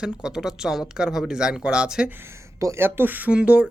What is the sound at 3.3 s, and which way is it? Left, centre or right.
Speech, right.